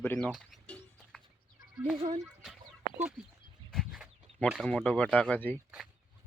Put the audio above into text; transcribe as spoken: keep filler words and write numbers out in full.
નો મોટા મોટા બટાકા છે.